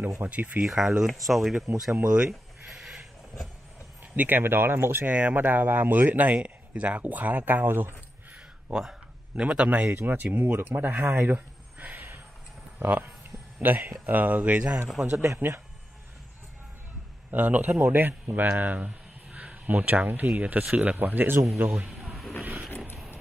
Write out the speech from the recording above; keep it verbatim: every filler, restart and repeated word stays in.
Là một khoản chi phí khá lớn so với việc mua xe mới. Đi kèm với đó là mẫu xe Mazda ba mới hiện nay ấy, thì giá cũng khá là cao rồi, đúng không ạ? Nếu mà tầm này thì chúng ta chỉ mua được Mazda hai thôi. Đó. Đây, uh, ghế da vẫn còn rất đẹp nhá. Uh, nội thất màu đen và màu trắng thì thật sự là quá dễ dùng rồi.